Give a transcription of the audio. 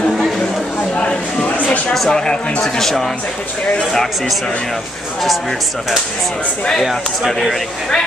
You saw what happened to Deshaun, Doxy, so you know, just weird stuff happens. So yeah, just gotta be ready.